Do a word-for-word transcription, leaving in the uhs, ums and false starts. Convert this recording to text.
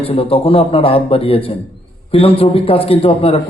ছিল, তখনও আপনারা হাত বাড়িয়েছেন। ফিলান্থ্রপিক কাজ কিন্তু আপনারা।